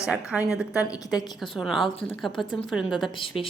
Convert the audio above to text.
Kaynadıktan 2 dakika sonra altını kapatın. Fırında da pişmeye.